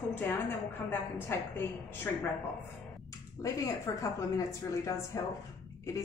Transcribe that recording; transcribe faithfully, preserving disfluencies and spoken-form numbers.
Cool down, and then we'll come back and take the shrink wrap off. Leaving it for a couple of minutes really does help. It is.